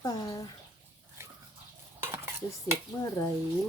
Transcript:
ปลา จะเสร็จเมื่อไหร่